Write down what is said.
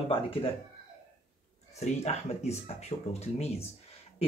بعد كده 3، أحمد is a pupil، تلميذ.